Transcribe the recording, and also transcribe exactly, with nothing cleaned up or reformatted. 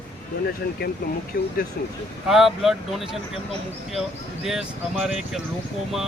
Donation કેમ્પનો મુખ્ય ઉદ્દેશ શું છે? આ બ્લડ ડોનેશન કેમ્પનો મુખ્ય ઉદ્દેશ અમારે કે લોકોમાં.